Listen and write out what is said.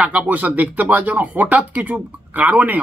টাকা পয়সা দেখতে পাওয়া যায় না। হঠাৎ কিছু কারণে।